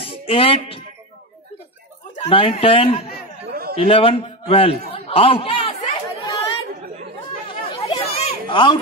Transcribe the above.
8 9 10 11 12 out out.